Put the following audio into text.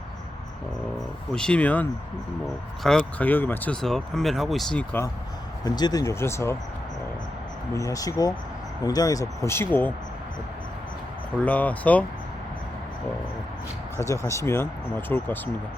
오시면 뭐 가격에 맞춰서 판매를 하고 있으니까 언제든지 오셔서 문의하시고 농장에서 보시고 골라서 가져가시면 아마 좋을 것 같습니다.